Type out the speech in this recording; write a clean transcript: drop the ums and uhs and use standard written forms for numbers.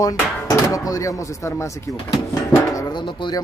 No podríamos estar más equivocados. La verdad no podríamos.